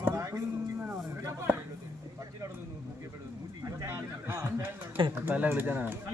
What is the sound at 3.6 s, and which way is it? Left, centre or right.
Speech, right.